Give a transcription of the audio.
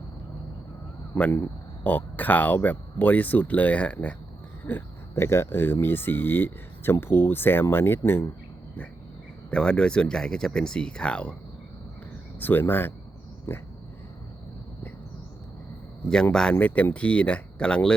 มันออกขาวแบบบริสุทธิ์เลยฮะนะ แต่ก็มีสีชมพูแซมมานิดนึงนะ แต่ว่าโดยส่วนใหญ่ก็จะเป็นสีขาว สวยมาก นะ ยังบานไม่เต็มที่นะกำลังเริ่ม